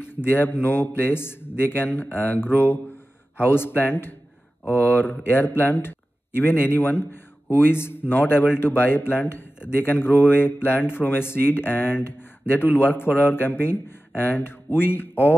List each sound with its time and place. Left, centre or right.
0.0 s a man's voice: left